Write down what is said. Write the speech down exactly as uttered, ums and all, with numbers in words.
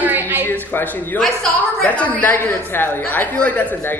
Easiest question. You don't. I saw her. That's a negative tally. I feel like that's a negative.